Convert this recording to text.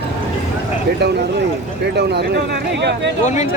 पेटवणार नाही, पेटवणार नाही. 2 मिनिटं.